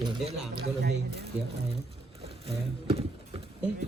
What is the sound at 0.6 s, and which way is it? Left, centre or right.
Speech, right.